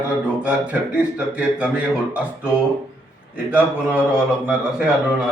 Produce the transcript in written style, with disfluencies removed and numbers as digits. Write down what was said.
धोका 36% कमी होत असतो. एका पुनरावलोकनात असे आढळून.